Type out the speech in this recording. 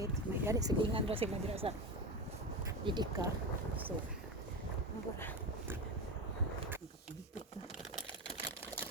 May gani silingan ra sila dira sa Idika. So, mabara. Ang kapulipit ka.